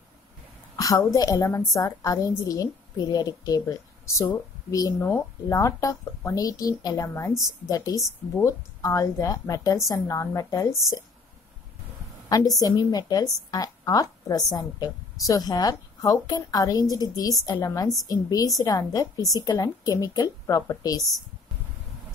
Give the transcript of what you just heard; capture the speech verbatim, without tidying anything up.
How the elements are arranged in periodic table. So we know lot of one eighteen elements, that is both all the metals and non-metals and semi-metals are present. So here how can arrange these elements in based on the physical and chemical properties.